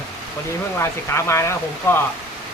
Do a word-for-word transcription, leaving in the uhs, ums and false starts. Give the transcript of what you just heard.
วันนี้เพิ่งลาสิกขามานะครับผมก็